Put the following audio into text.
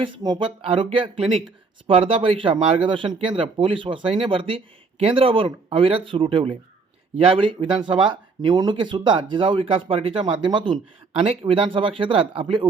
मोफत आरोग्य क्लिनिक, स्पर्धा परीक्षा मार्गदर्शन केंद्र, पोलीस व सैन्य भरती केंद्र उभारून अविरत सुरू ठेवले. यावेळी विधानसभा निवडणुकीतसुद्धा जिजाऊ विकास पार्टीच्या माध्यमातून अनेक विधानसभा क्षेत्रात आपले.